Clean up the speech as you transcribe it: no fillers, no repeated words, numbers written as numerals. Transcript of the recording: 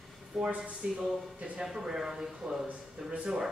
Forced Siegel to temporarily close the resort.